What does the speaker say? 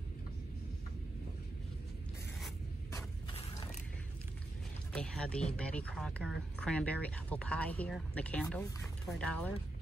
They have the Betty Crocker cranberry apple pie here, the candle for $1.